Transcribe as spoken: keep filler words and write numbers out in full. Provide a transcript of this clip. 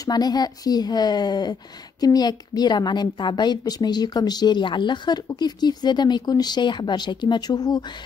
معناها فيه كمية كبيرة معناها متاع بيض باش ما يجيكمش جاري على الآخر، وكيف كيف زاده ما يكونش شايح برشا كيما تشوفوا.